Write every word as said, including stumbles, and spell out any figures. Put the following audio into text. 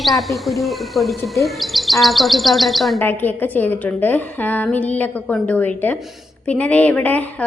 കാപ്പിക്കുരു പൊടിച്ചിട്ട് കോഫി പൗഡറൊക്കെ ഉണ്ടാക്കിയൊക്കെ ചെയ്തിട്ടുണ്ട്, മില്ലിലൊക്കെ കൊണ്ടുപോയിട്ട്. പിന്നെ ദേ ഇവിടെ.